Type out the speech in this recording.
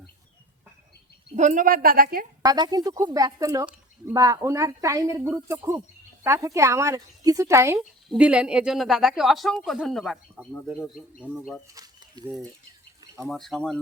ধন্যবাদ দাদাকে। দাদা কিন্তু খুব ব্যস্ত লোক, বা ওনার টাইমের গুরুত্ব খুব, তা থেকে আমার কিছু টাইম দিলেন, এজন্য দাদাকে অসংখ্য ধন্যবাদ। আপনাদেরও ধন্যবাদ যে আমার সামান্য।